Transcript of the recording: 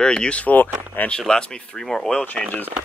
Very useful and should last me 3 more oil changes.